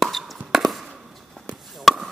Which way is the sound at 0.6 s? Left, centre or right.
Centre.